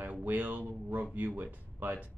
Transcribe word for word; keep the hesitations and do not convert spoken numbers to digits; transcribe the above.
I will review it. But